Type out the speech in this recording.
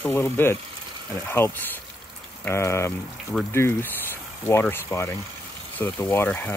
A little bit, and it helps reduce water spotting so that the water